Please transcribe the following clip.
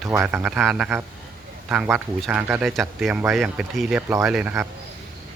ถวายสังฆทานนะครับ ทางวัดหูช้างก็ได้จัดเตรียมไว้อย่างเป็นที่เรียบร้อยเลยนะครับ